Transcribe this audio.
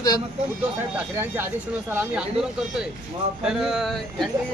उद्धव साहेब ठाकरे यांच्या आदेशानुसार आम्ही आंदोलन करतोय. तर यांनी.